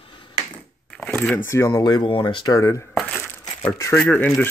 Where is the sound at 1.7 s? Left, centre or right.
Left.